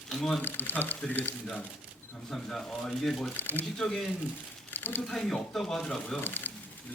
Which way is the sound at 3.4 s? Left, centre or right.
Left.